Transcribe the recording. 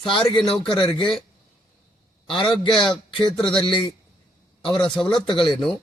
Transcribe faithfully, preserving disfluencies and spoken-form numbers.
ಸಾರಿಗೆ ನೌಕರರಿಗೆ ಆರೋಗ್ಯ ಕ್ಷೇತ್ರದಲ್ಲಿ ಅವರ ಸವಲತ್ತುಗಳೇನು?